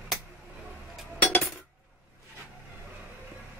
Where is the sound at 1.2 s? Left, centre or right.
Left.